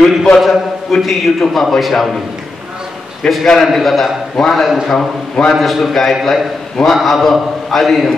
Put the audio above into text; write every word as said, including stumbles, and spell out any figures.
Views बढ्छ उति युट्युबमा पैसा आउने। त्यस कारणले गर्दा उहाँलाई उठाउँ, उहाँ जस्तो गायकलाई। उहाँ अब अहिले।